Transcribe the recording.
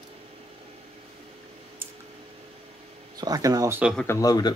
So I can also hook a load up